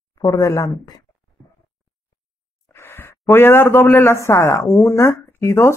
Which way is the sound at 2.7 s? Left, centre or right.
Left.